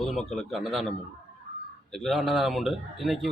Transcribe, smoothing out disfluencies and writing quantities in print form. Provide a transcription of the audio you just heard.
பொதுமக்களுக்கு அன்னதானம் உண்டு. ரெகுலராக அன்னதானம் உண்டு. இன்றைக்கி.